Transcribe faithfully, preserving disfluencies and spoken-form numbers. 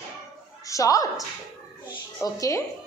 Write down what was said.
Short. Okay.